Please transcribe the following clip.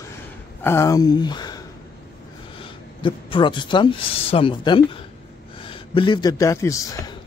The Protestants, some of them, believe that that is